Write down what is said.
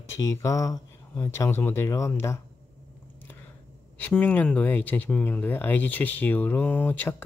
D가 장수 모델이라고 합니다. 2016년도에 IG 출시 이후로